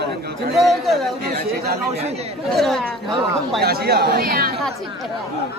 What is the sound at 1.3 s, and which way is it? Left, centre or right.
Speech, right.